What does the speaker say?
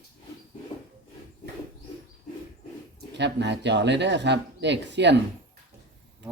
แคปหน้าจอเลยเด้อครับ เลขเซียน